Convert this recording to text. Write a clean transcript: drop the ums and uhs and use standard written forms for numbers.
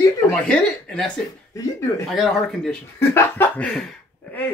I'm gonna hit it, and that's it. You do it. I got a heart condition. Hey.